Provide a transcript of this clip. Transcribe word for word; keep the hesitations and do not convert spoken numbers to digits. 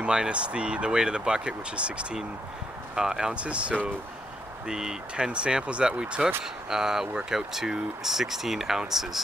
Minus the, the weight of the bucket, which is sixteen uh, ounces. So the ten samples that we took uh, work out to sixteen ounces.